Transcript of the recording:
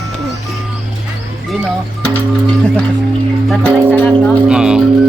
Yun o. Dapat isa lang, no? Oo.